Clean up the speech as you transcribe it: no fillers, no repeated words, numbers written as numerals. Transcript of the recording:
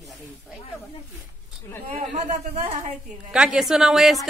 काकी सुना वयस्कर.